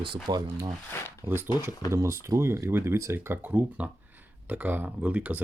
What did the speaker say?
Висипаю на листочок, продемонструю, і ви дивіться, яка крупна, така велика.